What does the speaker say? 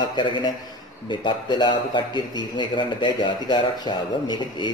අරගෙන මේ පත් වෙලා ආපු කට්ටියට තීරණය කරන්න බෑ ජාතික ආරක්ෂාව. මේක ඒ.